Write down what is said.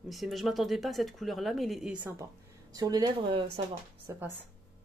Mais je m'attendais pas à cette couleur-là, mais il est sympa. Sur les lèvres, ça va, ça passe.